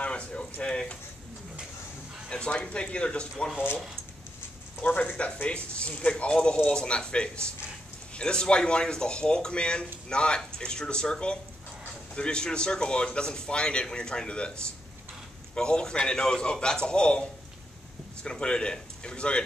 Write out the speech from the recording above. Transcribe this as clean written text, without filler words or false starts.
I say okay. And so I can pick either just one hole, or if I pick that face, I can pick all the holes on that face. And this is why you want to use the hole command, not extrude a circle. If you extrude a circle, well, it doesn't find it when you're trying to do this. But hole command, it knows, oh, that's a hole, it's going to put it in. And because I